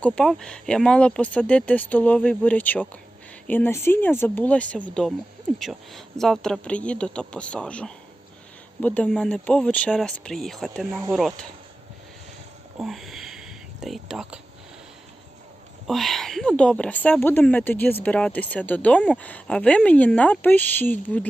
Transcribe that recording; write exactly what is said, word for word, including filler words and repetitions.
Копав, я мала посадити столовий бурячок. І насіння забулося вдома. Нічого, завтра приїду, то посажу. Буде в мене повод ще раз приїхати на город. О, та й так. Ой, ну добре, все, будемо ми тоді збиратися додому, а ви мені напишіть, будь